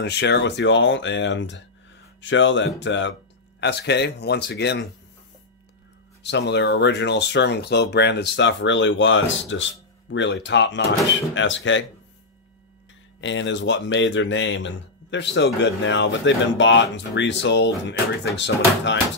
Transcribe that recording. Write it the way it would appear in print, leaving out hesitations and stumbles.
And share it with you all and show that SK, once again, some of their original Sherman Kloh branded stuff really was just really top-notch SK and is what made their name. And they're still good now, but they've been bought and resold and everything so many times.